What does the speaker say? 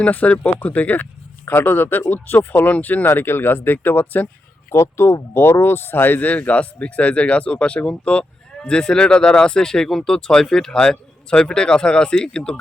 নার্সারির পক্ষ থেকে খাটো জাতের উচ্চ ফলনশীল নারিকেল গাছ দেখতে পাচ্ছেন, কত বড় সাইজের গাছ, বিগ সাইজের গাছ। ওই পাশে কিন্তু যে ছেলেটা দাঁড়া আছে সে কিন্তু 6 ফিট হাই, 6 ফিটের কাছাকাছি কিন্তু।